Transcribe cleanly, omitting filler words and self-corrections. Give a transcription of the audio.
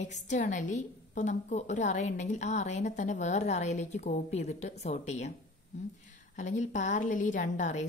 Externally ഇപ്പോൾ നമുക്ക് ഒരു അറേ ഉണ്ടെങ്കിൽ ആ അറേനെ തന്നെ വേറൊരു അറയിലേക്ക് കോപ്പി ചെയ്തിട്ട് സോർട്ട് ചെയ്യാം. അല്ലെങ്കിൽ പാരലലി രണ്ട് അറേ.